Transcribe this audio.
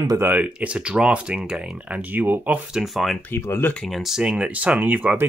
Remember though, it's a drafting game, and you will often find people are looking and seeing that suddenly you've got a big